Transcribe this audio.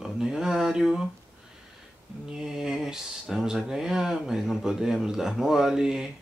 Balneário. Estamos a ganhar, mas não podemos dar mole.